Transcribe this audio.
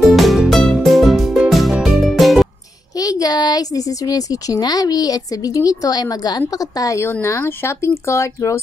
Hey guys! This is Rina's Kitchenary at sa video ito ay mag-unpack tayo ng shopping cart grocery.